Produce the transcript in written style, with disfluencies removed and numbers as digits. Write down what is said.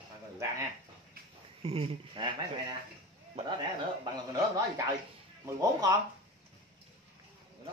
Ra nha. Nè mấy này nè. Bà đó đẻ nữa bằng lần nữa đó gì trời. 14 con.